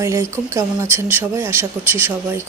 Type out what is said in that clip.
আলাইকুম, কেমন আছেন সবাই? আশা করছি সবাই।